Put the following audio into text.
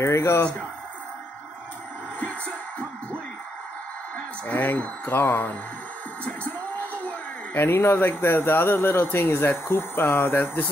Here we go. And gone. And you know, like the other little thing is that Coop, that this